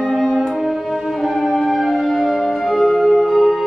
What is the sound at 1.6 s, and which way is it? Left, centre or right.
Music, centre.